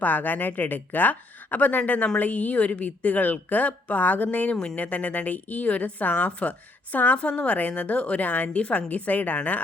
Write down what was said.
പാകാനായിട്ട് എടുക്കുക. അപ്പോൾ ദാണ്ട് നമ്മൾ ഈ ഒരു വിത്തുകൾക്ക് പാകുന്നതിന് മുന്നേ തന്നെ ദാണ്ട് ഈ ഒരു സാഫ് എന്ന് പറയുന്നത് ഒരു ആൻറ്റി ഫംഗിസൈഡാണ്.